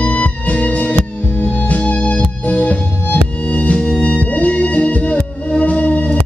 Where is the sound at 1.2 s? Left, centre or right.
Left.